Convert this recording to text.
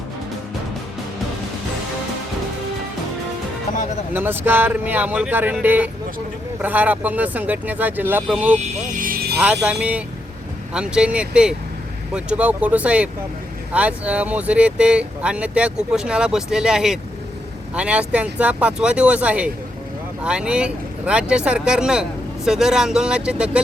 नमस्कार, मी अमोल कारंडे, प्रहार अपंग संघटनेचा जिल्हा प्रमुख. आज आम्ही आमचे नेते बच्चूभाऊ कडूसाहेब आज मोझरी येथे अन्नत्याग उपोषणाला बसलेले आहेत आणि आज त्यांचा पाचवा दिवस आहे आणि राज्य सरकारनं सदर आंदोलनाची दखल.